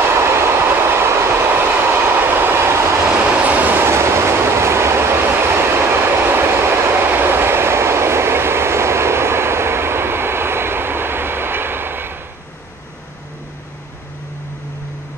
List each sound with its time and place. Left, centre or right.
0.2 s train: right
3.1 s train: centre
3.8 s train: right